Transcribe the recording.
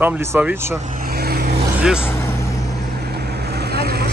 Там Лисовича. Здесь.